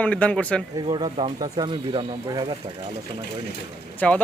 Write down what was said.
নির্ধারণ করছেন? এই গরুটার দাম চাচ্ছি আমি 92,000 টাকা, আলোচনা করে নিতে পারবে। চাওয়া।